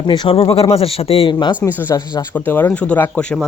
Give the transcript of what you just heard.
আপনি সর্বপ্রকার মাছের সাথে এই মাছ মিশ্র চাষ করতে পারেন, শুধু রাক্ষসী মাছ।